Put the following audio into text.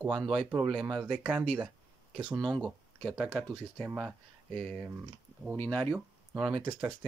Cuando hay problemas de cándida, que es un hongo que ataca tu sistema urinario. Normalmente está